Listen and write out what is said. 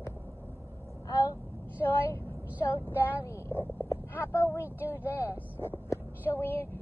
Oh, so Daddy, how about we do this? So we